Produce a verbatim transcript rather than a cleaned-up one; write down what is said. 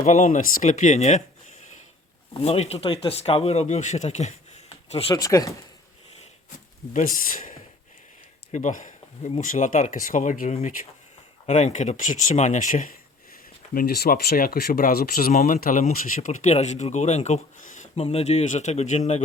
Zawalone sklepienie. No i tutaj te skały robią się takie troszeczkę bez... Chyba muszę latarkę schować, żeby mieć rękę do przytrzymania się. Będzie słabsza jakość obrazu przez moment, ale muszę się podpierać drugą ręką. Mam nadzieję, że tego dziennego